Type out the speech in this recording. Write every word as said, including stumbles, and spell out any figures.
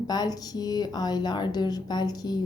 Belki aylardır, belki.